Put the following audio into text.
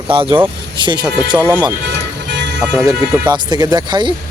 কাজও সেই সাথে চলমান। আপনাদেরকে একটু কাছ থেকে দেখাই।